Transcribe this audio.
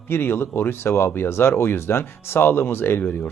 Bir yıllık oruç sevabı yazar. O yüzden sağlığımız el veriyor.